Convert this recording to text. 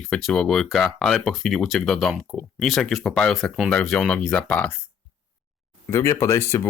Chwycił ogórka, ale po chwili uciekł do domku. Mniszek już po paru sekundach wziął nogi za pas. Drugie podejście było